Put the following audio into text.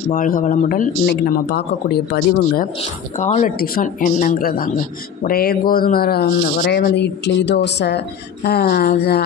வாழ்க வளமுடன். இன்றைக்கி நம்ம பார்க்கக்கூடிய பதிவுங்க காலை டிஃபன் என்னங்கிறதாங்க. ஒரே கோதுமை, ஒரே வந்து இட்லி, தோசை.